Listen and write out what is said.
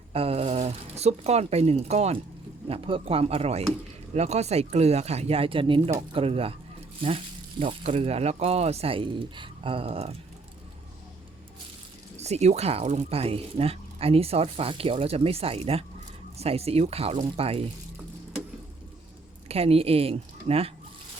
ซุปก้อนไปหนึ่งก้อนนะเพื่อความอร่อย แล้วก็ใส่เกลือค่ะ ยายจะเน้นดอกเกลือนะ ดอกเกลือแล้วก็ใส่ ซีอิ๊วขาวลงไปนะ อันนี้ซอสฝาเขียวเราจะไม่ใส่นะ ใส่ซีอิ๊วขาวลงไป แค่นี้เองนะ